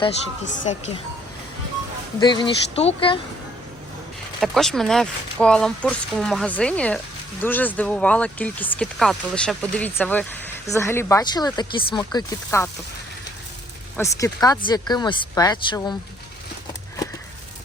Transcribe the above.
Теж якісь всякі дивні штуки. Також мене в куала-лумпурському магазині дуже здивувала кількість кіткату. Лише подивіться, ви взагалі бачили такі смаки кіткату? Ось кіткат з якимось печивом.